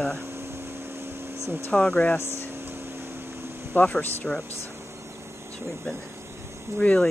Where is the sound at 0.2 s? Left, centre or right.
Right.